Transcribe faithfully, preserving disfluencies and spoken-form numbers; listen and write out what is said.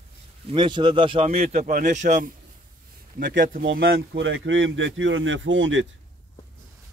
Miq dhe dashamirë të pranishëm, në këtë moment kur e kryejmë detyrën e fundit.